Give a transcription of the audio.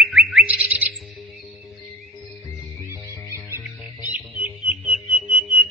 (no speech)